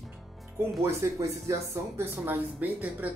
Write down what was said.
Com boas sequências de ação, personagens bem interpretados.